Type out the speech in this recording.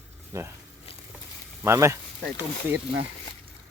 เนี่ย มันไหม ใส่ต้มเป็ดนะ